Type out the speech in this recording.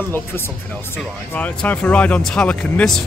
And look for something else to ride. Right, time for a ride on Talocan. This